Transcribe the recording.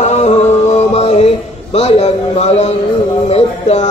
होमहे भयं भयं मित्र।